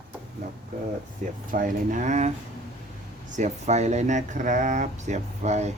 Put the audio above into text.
เราก็เสียบไฟเลยนะ เสียบไฟเลยนะครับ เสียบไฟ